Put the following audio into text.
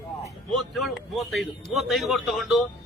37, 35, 35 vote ತಗೊಂಡು.